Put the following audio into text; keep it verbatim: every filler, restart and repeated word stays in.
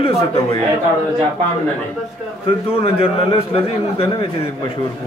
څه ته وایي؟ ته دونه جرنلسټ لذي مونږ ته نه وایي چې مشهور.